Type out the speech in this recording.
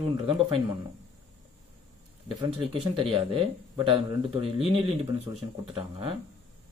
டூன்றதை நம்ம ஃபைன் பண்ணணும். Differential equation தெரியாது, பட் அது ரெண்டுத்தோடைய linearly independent solution கொடுத்துட்டாங்க.